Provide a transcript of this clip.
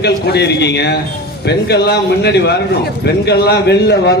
பெண்கள் கூடியிருக்கீங்க. பெண்கள்லாம் முன்னாடி வரணும், பெண்கள்லாம் வெளில வரணும்.